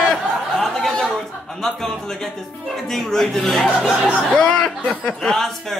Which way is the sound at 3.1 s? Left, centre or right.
Centre.